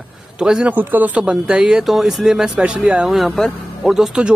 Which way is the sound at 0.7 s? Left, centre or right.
Right.